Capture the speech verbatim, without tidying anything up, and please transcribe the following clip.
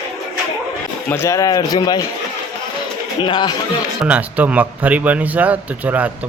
મજા આવે અર્જુનભાઈ? ના, નાસ્તો મગફળી બની છે. તો ચલો, આજ તો.